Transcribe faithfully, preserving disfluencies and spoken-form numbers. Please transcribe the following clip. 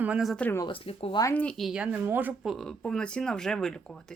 У мене затрималось лікування, і я не можу повноцінно вже вилікуватись.